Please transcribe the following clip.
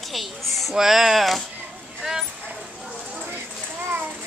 Case. Wow.